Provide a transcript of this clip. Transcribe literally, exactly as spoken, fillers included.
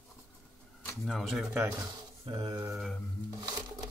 Nou, eens even kijken. Uh,